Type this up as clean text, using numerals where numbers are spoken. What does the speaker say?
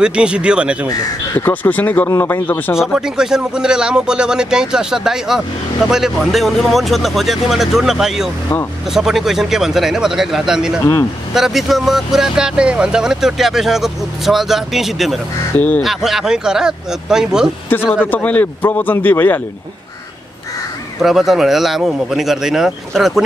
त्यहीँ सिद्धियो भनेको छु मैले। क्रस क्वेसनै गर्नु नपाइने तपाईँसँग? सपोर्टिङ क्वेसन मुकुन्दले लामो बोल्यो भने त्यहीँ चस्सा दाइ तपाईँले भन्दै हुनुहुन्थ्यो, म पनि सोध्न खोजेको थिएँ भनेर जोड्न पाइयो। त्यो सपोर्टिङ क्वेसन के भन्छन् होइन, पत्रकारिता भाषा जान्दिनँ, तर बिचमा म कुरा काटेँ भन्छ भने त्यो ट्यापेसँगको सवाल जवाब त्यहीँ सिद्धियो मेरो। आफै आफै करा तैँ बोल। त्यसो भए त तपाईँले प्रवचन दिए भइहाल्यो नि। प्रवचन भनेर लामो म पनि गर्दैन, तर कुनै।